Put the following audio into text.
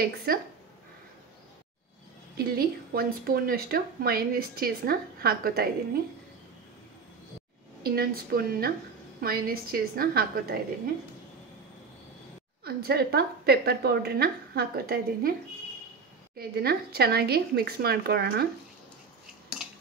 Eggs. ಇಲ್ಲಿ ಒಂದು ಸ್ಪೂನಷ್ಟು ಮಯೋನೀಸ್ ಚೀಸ್ನ ಹಾಕೋತಾ ಇದ್ದೀನಿ. ಇನ್ನೊಂದು ಸ್ಪೂನ್ನ ಮಯೋನೀಸ್ ಚೀಸ್ನ ಹಾಕೋತಾ ಇದ್ದೀನಿ. ಒಂದು ಸ್ವಲ್ಪ ಪೆಪ್ಪರ್ ಪೌಡ್ರನ್ನ ಹಾಕೋತಾ ಇದ್ದೀನಿ. ಇದನ್ನು ಚೆನ್ನಾಗಿ ಮಿಕ್ಸ್ ಮಾಡ್ಕೊಳ್ಳೋಣ.